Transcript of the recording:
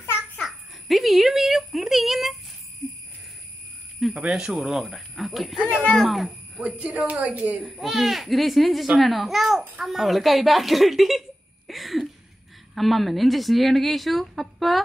നീ വീഴും വീഴും, അങ്ങോട്ട് നീങ്ങുന്നെ. അപ്പൊ ഞാൻ ഷുഗർ നോക്കട്ടെ. ഓക്കെ. ഗ്രേസിന് ഇഞ്ചക്ഷൻ വേണോ? അവള് കൈ ബാക്കിലിട്ടി. അമ്മമ്മനെ ഇഞ്ചക്ഷൻ ചെയ്യണ കേശു. അപ്പ.